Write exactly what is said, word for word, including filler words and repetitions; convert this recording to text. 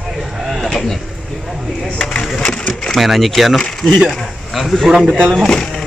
Cakep nih. Mainannya Kiano. Iya. Tapi kurang detail emang.